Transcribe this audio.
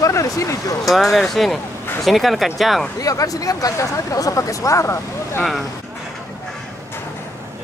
Suara dari sini jo. Suara dari sini. Di sini kan kencang. Iya kan, sini kan kencang, sana tidak usah pakai suara.